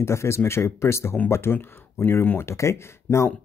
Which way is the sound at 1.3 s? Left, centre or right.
Left.